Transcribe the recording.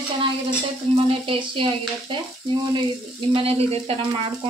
ಚೆನ್ನಾಗಿರುತ್ತೆ, ತುಂಬಾ ಟೇಸ್ಟಿಯಾಗಿರುತ್ತೆ. ನೀವು ನಿಮ್ಮ ಮನೇಲಿ ಇದೇ ಥರ ಮಾಡ್ಕೊಂಡು.